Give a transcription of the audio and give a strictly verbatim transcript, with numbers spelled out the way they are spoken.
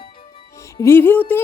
রিভিউতে।